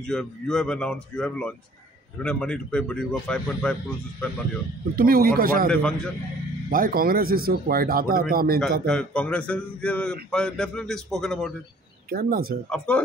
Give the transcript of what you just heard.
You have announced, you have launched. You don't have money to pay, but you got 5.5 crores to spend on your तुम्ही उगी कशा one day function. Why Congress is so quiet? आता आता आमी Congress has definitely spoken about it. केन्ना sir? Of course.